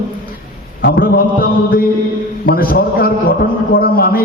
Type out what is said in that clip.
আমরা ভাবতাম যদি মানে সরকার গঠন করা মানে।